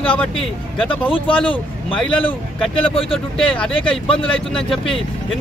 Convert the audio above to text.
కాబట్టి గత ప్రభుత్వాలు మహిళలు కట్టెల పొయ్యితో ఉంటే అనేక ఇబ్బందులు అవుతుందని చెప్పి.